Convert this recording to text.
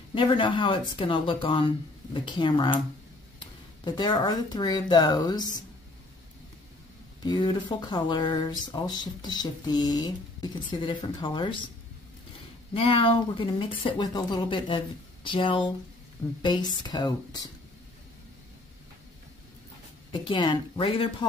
Never know how it's gonna look on the camera, but there are the three of those. Beautiful colors, all shifty shifty. You can see the different colors. Now we're gonna mix it with a little bit of gel base coat. Again, regular